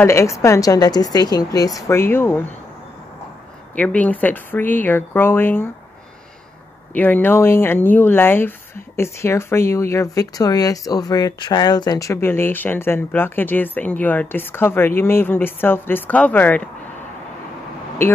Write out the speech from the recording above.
The expansion that is taking place for you. You're being set free, you're growing, you're knowing a new life is here for you. You're victorious over your trials and tribulations and blockages, and you are discovered. You may even be self-discovered.